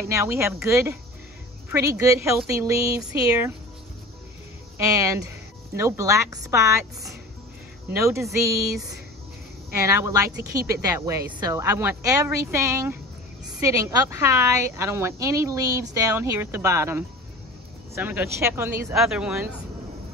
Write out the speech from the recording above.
Now we have good, pretty good healthy leaves here and no black spots, no disease, and I would like to keep it that way. So I want everything sitting up high. I don't want any leaves down here at the bottom. So I'm gonna go check on these other ones.